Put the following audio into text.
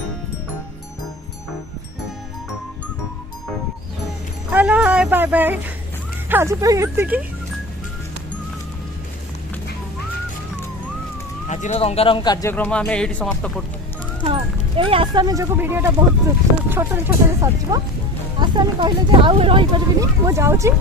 Hello, hi, bye bye. ଆଜି ପାଇଁ ଏତିକି। ଆଜିର ରଙ୍ଗାରଙ୍ଗ କାର୍ଯ୍ୟକ୍ରମ ଆମେ ଏଇଠି ସମାପ୍ତ କରୁଛୁ। ହଁ, ଏଇ ଆସାମୀ ଯୋଗୁଁ ଭିଡ଼ିଓଟା ବହୁତ ଛୋଟରେ ଛୋଟରେ ସରିଯିବ। ଆସାମୀ କହିଲେ ଯେ ଆଉ ରହିପାରିବିନି, ମୁଁ ଯାଉଛି।